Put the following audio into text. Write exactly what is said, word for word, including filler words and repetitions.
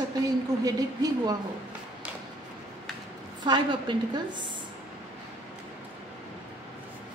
सकता है इनको हेडेक भी हुआ हो। Five of pentacles.